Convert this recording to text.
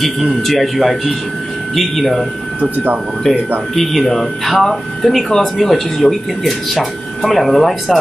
Gigi G I G I Gigi Gigi 呢？都知道，我们对知道。，Gigi 呢，他跟 Nicolas Müller 其实有一点点像，他们两个的 lifestyle。